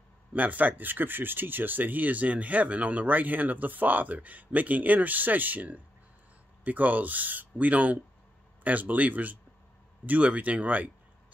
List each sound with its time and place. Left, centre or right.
0.3 s speech: right